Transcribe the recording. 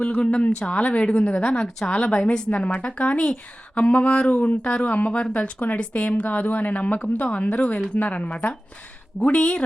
గుండం చాలా వేడిగుంది కదా, నాకు చాలా భయమేసింది అనమాట. కానీ అమ్మవారు ఉంటారు, అమ్మవారిని తలుచుకొని నడిస్తే ఏం కాదు అనే నమ్మకంతో అందరూ వెళ్తున్నారనమాట. గుడి.